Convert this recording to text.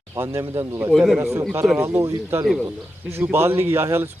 Pandemiden dolayı Öyle mi? İptal federasyon karar aldı, o edildi. iptal oldu. Eyvallah. Şu Bal Ligi Yahyalı.